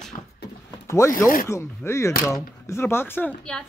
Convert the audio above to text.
Dwight Yoakam. There you go. Is it a box set? Yeah.